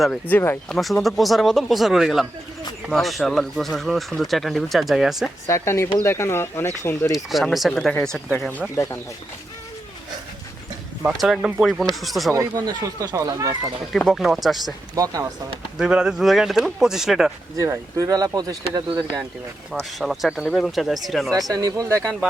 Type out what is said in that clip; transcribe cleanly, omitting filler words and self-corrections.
যাবে। জি ভাই। আমরা শুধুমাত্র প্রচারের মতন প্রচার করে গেলাম। মাশাআল্লাহ, দেখতে পাচ্ছেন সুন্দর চারটা নিপুল চার জায়গায় আছে। চারটা নিপুল দেখান, অনেক সুন্দর স্কয়ার। সামনের সাইডটা দেখাই, এই সাইডটা দেখাই আমরা। দেখান ভাই। বাচ্চারা একদম পরিপূর্ণ সুস্থ সবল। পরিপূর্ণ সুস্থ সবল বাচ্চাটা। একটি বকনা বাচ্চা আসছে। বকনা বাচ্চা ভাই। দুই বেলাতে দুধের গ্যারান্টি দিলাম 25 লিটার। জি ভাই, দুই বেলা 25 লিটার দুধের গ্যারান্টি ভাই। মাশাআল্লাহ, চারটা নিবে এবং চার জায়গায় ছিটানো আছে। চারটা নিপুল দেখান।